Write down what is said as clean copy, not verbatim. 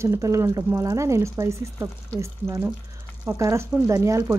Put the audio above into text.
చిన్నపిల్లలు ఉండటం మూలాన నేను స్పైసీస్ తక్కువ వేస్తున్నాను. ఒక అర స్పూన్ ధనియాల పొడి.